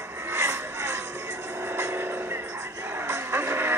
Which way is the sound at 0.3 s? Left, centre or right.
Right.